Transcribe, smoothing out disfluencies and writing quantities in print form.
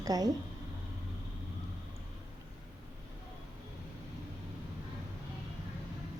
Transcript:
ಕಾಯಿ.